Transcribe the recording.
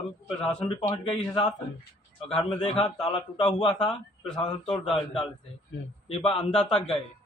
प्रशासन भी पहुंच गई है साथ और घर में देखा ताला टूटा हुआ था, प्रशासन तोड़ डाले थे। एक बार अंदर तक गए।